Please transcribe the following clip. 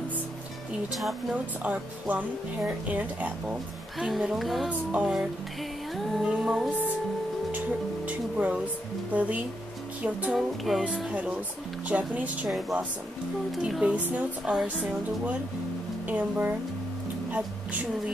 The top notes are plum, pear, and apple. The middle notes are mimose, tuberose, lily, Kyoto rose petals, Japanese cherry blossom. The base notes are sandalwood, amber, patchouli,